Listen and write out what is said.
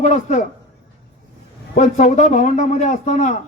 असतं. पण 14 भावंडामध्ये असताना.